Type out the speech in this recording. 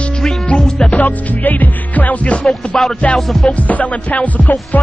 Street rules that thugs created. Clowns get smoked, about 1,000 folks are selling pounds of coke.